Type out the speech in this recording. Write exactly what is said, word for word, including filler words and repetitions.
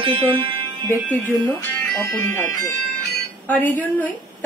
সচেতন ব্যক্তির জন্য অপরিহার্য। আর এজন্যই।